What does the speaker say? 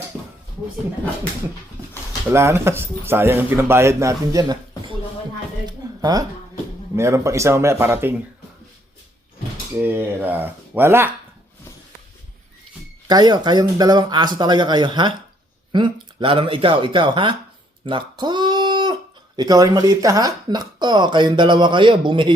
Buisit talaga. Wala na. Sayang ang pinabayad natin dyan, ha? Kulang 100 na. Ha? Meron pang isa mamaya parating. Pera. Wala. Kayong dalawang aso talaga kayo, ha? Hmm? Lalo na ikaw, ha? Nako! Ikaw ay maliit ka, ha? Nako, kayong dalawa kayo, bumihi.